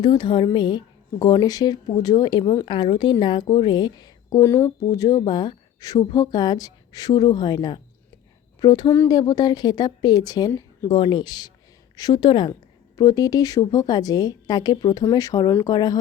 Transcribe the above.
হিন্দু ধর্মে গণেশের পুজো এবং আরতি না করে কোনো পুজো বা শুভ কাজ শুরু হয় না। প্রথম দেবতার খেতাব পেয়েছেন গণেশ। সুতরাং প্রতিটি শুভ কাজে তাকে প্রথমে স্মরণ করা হয়।